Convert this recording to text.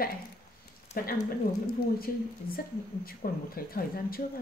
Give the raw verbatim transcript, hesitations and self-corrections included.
Tệ, vẫn ăn vẫn uống vẫn vui chứ rất chứ còn một thời thời gian trước.